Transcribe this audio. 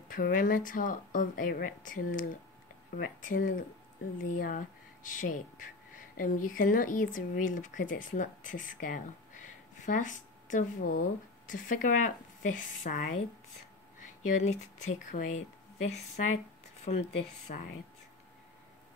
Perimeter of a rectangular shape. You cannot use a ruler because it's not to scale. First of all, to figure out this side, you'll need to take away this side from this side.